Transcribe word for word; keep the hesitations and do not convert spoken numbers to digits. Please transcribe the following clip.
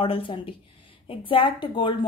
Models అండి, exact gold.